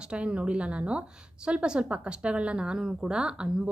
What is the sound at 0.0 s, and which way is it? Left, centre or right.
A woman's voice, centre.